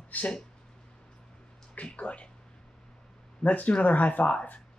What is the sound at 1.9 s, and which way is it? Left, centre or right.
Speech, left.